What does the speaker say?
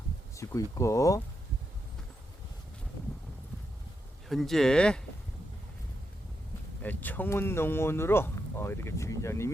짓고 있고, 현재 청운농원으로 이렇게 주인장님이.